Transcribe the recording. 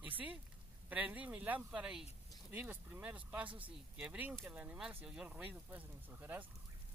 Y sí, prendí mi lámpara y di los primeros pasos y que brinca el animal, se oyó el ruido pues en los hojarascos.